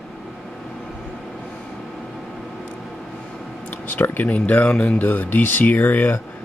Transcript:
Start getting down into the DC area.